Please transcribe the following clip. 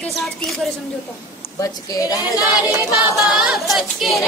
के साथ क्यों करे समझौता? बच के रहना रे बाबा, बच के।